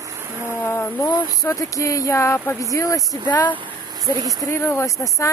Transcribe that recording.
Но все-таки я победила себя, зарегистрировалась на.